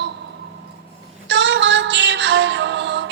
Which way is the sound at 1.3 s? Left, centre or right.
Right.